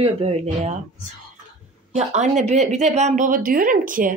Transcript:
Böyle ya. Ya anne, bir de ben baba diyorum ki.